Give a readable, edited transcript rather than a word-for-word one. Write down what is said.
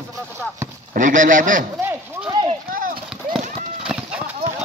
Regalado.